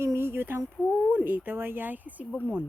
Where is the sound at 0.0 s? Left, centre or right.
Right.